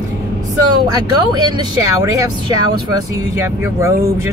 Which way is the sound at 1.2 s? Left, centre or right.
Centre.